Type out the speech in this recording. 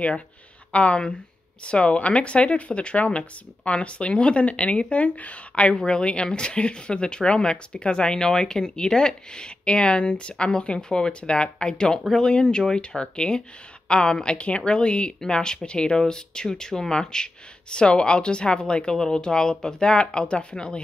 Here. So I'm excited for the trail mix, honestly, more than anything. I really am excited for the trail mix because I know I can eat it and I'm looking forward to that. I don't really enjoy turkey. I can't really eat mashed potatoes too much. So I'll just have like a little dollop of that. I'll definitely